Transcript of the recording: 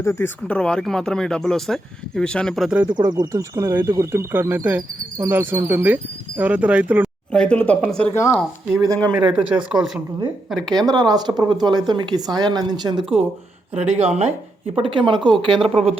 తీసుకుంటారో వారికి మాత్రమే ఈ డబ్బులు వస్తాయి. ఈ విషయాన్ని ప్రతి రైతు కూడా గుర్తుంచుకుని రైతు గుర్తింపు కార్డును అయితే పొందాల్సి ఉంటుంది. ఎవరైతే రైతులు తప్పనిసరిగా ఈ విధంగా మీరైతే చేసుకోవాల్సి ఉంటుంది. మరి కేంద్ర రాష్ట్ర ప్రభుత్వాలు అయితే మీకు ఈ సాయాన్ని అందించేందుకు రెడీగా ఉన్నాయి. ఇప్పటికే మనకు కేంద్ర ప్రభుత్వం.